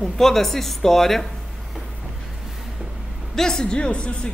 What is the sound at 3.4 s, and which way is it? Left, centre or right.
Speech, centre.